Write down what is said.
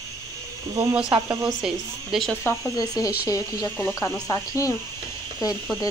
Vou mostrar pra vocês. Deixa eu só fazer esse recheio aqui, já colocar no saquinho, pra ele poder